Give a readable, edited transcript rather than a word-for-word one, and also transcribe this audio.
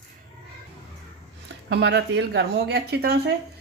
हमारा तेल गर्म हो गया अच्छी तरह से।